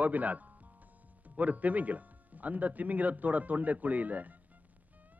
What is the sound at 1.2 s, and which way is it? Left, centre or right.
Speech, right.